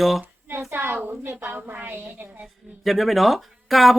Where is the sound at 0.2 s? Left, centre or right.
Right.